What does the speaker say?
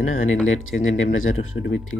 होइन? अनि let change in temperature should be.